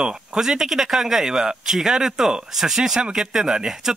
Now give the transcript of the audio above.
個人的な考えは、気軽と初心者向けっていうのはね、ちょっ